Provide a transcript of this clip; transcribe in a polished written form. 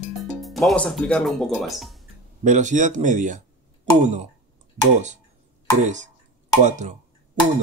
Vamos a explicarlo un poco más. Velocidad media. 1, 2, 3, 4, 1.